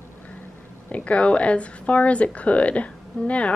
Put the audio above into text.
It go as far as it could. Now.